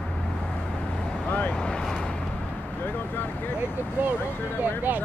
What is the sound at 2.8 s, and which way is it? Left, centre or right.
Speech, left.